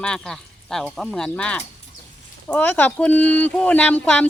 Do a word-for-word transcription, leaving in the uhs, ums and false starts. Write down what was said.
มากค่ะ เต่าก็เหมือนมาก โอ้ยขอบคุณผู้นำความ